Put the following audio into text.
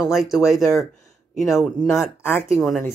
Like the way they're, you know, not acting on anything.